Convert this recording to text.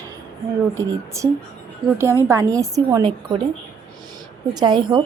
রুটি দিচ্ছি। রুটি আমি বানিয়েছি অনেক করে, তো যাই হোক।